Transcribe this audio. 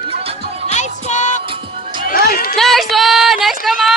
Nice walk! Nice one! Nice come.